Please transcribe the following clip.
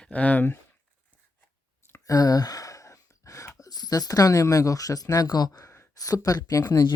Ze strony mojego chrzestnego super piękny.